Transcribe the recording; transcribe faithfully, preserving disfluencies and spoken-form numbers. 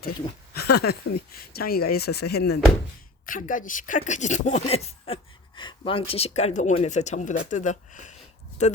창이가 있어서 했는데 칼까지 식칼까지 동원해서 망치 식칼 동원해서 전부 다 뜯어.